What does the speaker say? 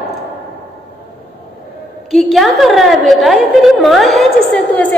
कि क्या कर रहा है बेटा, ये तेरी माँ है जिससे तू ऐसे।